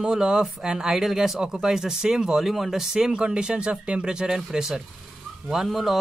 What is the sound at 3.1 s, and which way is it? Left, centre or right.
Speech, centre.